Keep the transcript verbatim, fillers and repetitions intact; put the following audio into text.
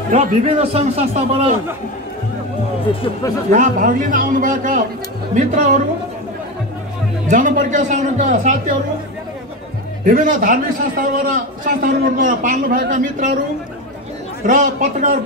र विभिन्न सङ्घ संस्थाबाट यहाँ भाग लिन आउनुभएका मित्रहरू, जनप्रज्ञा सङ्घका साथीहरू, विभिन्न धार्मिक संस्थाबाट संस्थाहरूबाट पाल्नुभएका मित्रहरू र पत्रकार।